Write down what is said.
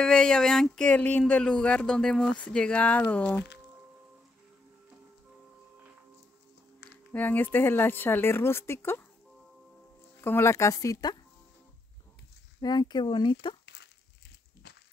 Bella, vean qué lindo el lugar donde hemos llegado. Vean, este es el chalet rústico, como la casita. Vean qué bonito.